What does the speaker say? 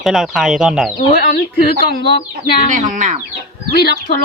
ไปลักถ่ายตอนใด โอ้ย อ๋อมถือกล้องวล็อก อยู่ในห้องน้ำ วีล็อกทั่วโ